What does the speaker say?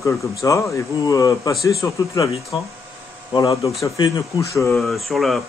Colle comme ça et vous passez sur toute la vitre. Voilà, donc ça fait une couche sur la